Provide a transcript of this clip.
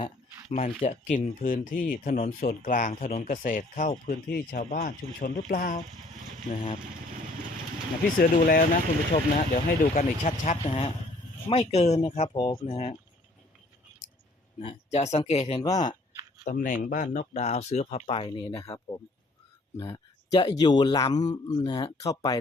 มันจะกินพื้นที่ถนนส่วนกลางถนนเกษตรเข้าพื้นที่ชาวบ้านชุมชนหรือเปล่า นะครับ นะพี่เสือดูแล้วนะคุณผู้ชมนะเดี๋ยวให้ดูกันอีกชัดๆนะฮะ ไม่เกินนะครับผมนะฮะ นะจะสังเกตเห็นว่าตำแหน่งบ้านนกดาวเสือพาไปนี่นะครับผม นะจะอยู่ล้ำนะฮะเข้าไป